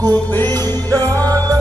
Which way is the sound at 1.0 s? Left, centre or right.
Right.